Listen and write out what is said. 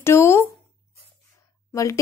2 multi.